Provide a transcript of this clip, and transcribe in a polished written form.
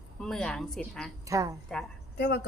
เมื่อจั่งซี้นะ ค่ะ จ้ะ แต่ว่า